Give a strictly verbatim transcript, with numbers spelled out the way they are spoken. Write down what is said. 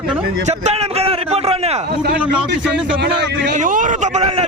చెప్తాను కదా రిపోర్టర్. డ్యూటీలో ఉన్న ఆఫీసర్ని దొబ్బినాడు. ఎవరు తప్పదాలే.